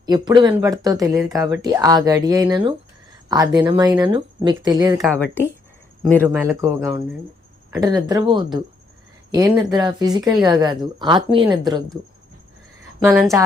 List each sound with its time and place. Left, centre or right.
0.0 s speech: centre
5.0 s speech: centre
6.6 s speech: centre